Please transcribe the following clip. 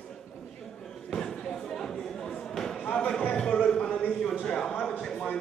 Have a careful look underneath your chair. I might have checked mine.